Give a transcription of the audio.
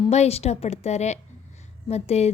ತುಂಬ ಇಷ್ಟಪಡ್ತಾರೆ. ಮತ್ತು.